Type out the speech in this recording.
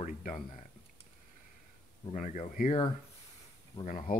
Already done that. We're going to go here. We're going to hold.